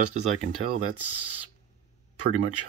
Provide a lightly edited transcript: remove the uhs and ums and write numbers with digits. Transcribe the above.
Best as I can tell, that's pretty much